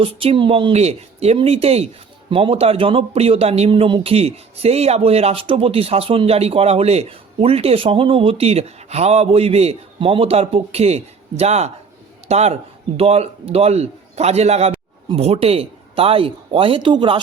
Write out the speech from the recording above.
পশ্চিমবঙ্গে এমনিতেই মমতার জনপ্রিয়তা নিম্নমুখী, সেই আবহে রাষ্ট্রপতি শাসন জারি করা হলে উল্টে সহানুভূতির হাওয়া বইবে মমতার পক্ষে, যা তার দল কাজে লাগাবে ভোটে। তাই অহেতুক।